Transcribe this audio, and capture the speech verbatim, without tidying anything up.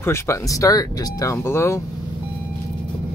Push button start just down below.